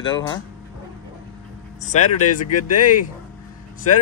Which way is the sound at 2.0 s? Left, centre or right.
Left.